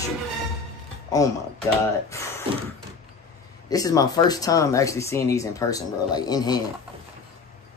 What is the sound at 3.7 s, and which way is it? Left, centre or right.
Speech, centre.